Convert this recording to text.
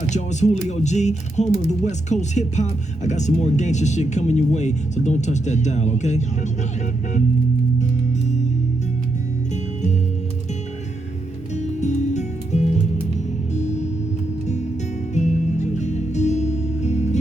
Y'all, it's Julio G, home of the West Coast hip hop. I got some more gangster shit coming your way, so don't touch that dial, okay?